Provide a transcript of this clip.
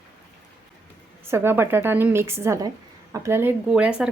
सगळा बटाटा आणि मिक्स झाला आहे. आपल्याला हे गोळ्यासारखं.